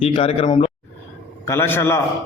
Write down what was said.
ఈ కార్యక్రమంలో కళాశాల.